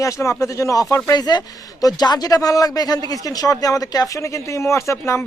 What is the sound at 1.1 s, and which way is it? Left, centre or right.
Speech, left.